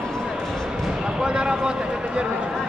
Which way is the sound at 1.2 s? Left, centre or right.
Right.